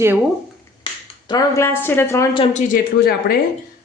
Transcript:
જેવું, 3 ગ્લાસ છે એટલે 3 ચમચી જેટલું જ આપણે.